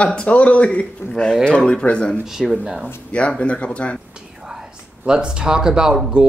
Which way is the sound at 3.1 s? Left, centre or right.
Left.